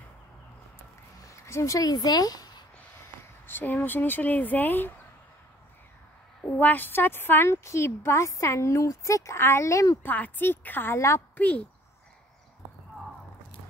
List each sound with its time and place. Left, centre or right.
1.2 s a sound: left
1.8 s speech: left
3.4 s speech: left
6.6 s a woman's voice: left
10.0 s speech: left
11.3 s speech: centre